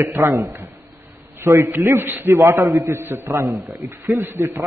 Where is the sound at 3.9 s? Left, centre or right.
Right.